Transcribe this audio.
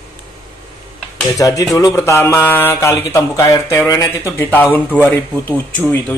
Ya, jadi dulu pertama kali kita buka RT RW Net itu di tahun 2007 itu.